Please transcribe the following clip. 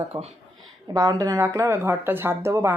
দেখো বারান্দাটা রাখলাম, ঘরটা ঝাড় দেবো।